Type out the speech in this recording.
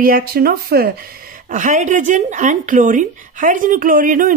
Reaction of hydrogen and chlorine. Hydrogen குளோரினும்.